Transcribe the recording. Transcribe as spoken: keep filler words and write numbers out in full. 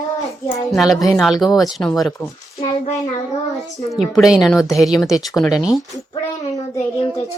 అధ్యాయం నలభై నాలుగవ వచనం వరకు. నలభై నాలుగవ వచనం. ఇప్పుడైనను ధైర్యము తెచ్చుకొనుడని. ఇప్పుడైనను ధైర్యం.